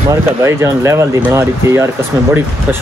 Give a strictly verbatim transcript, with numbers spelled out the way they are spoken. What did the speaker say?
मार्का भाईजान लेवल दी बना दी यार, कसमें बड़ी।